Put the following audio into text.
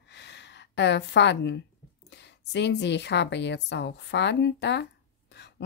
Faden. Sehen Sie, ich habe jetzt auch Faden da.